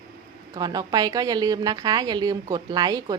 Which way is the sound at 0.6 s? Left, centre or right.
Centre.